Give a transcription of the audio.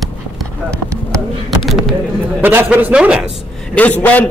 But that's what it's known as, is when